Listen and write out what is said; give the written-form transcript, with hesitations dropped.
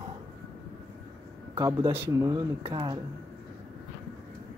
O cabo da Shimano, cara.